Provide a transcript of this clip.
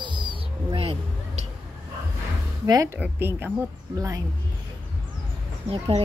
Red. Red or pink? Ambot blind.